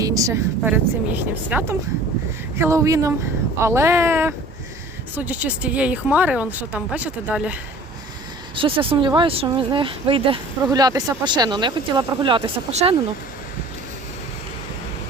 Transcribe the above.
Інше перед цим їхнім святом Хеллоуіном. Але, судячи з тієї хмари, он що там, бачите далі, щось я сумніваюся, що мене вийде прогулятися по Шеннону. Я хотіла прогулятися по Шеннону.